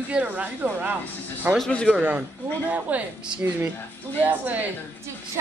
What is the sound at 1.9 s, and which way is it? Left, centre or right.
A woman's voice, centre.